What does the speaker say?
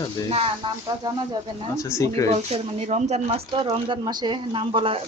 না, নামটা জানা যাবে না। আচ্ছা, secret। উনি বলছেন মানে রমজান মাস তো, রমজান মাসে নাম বলা।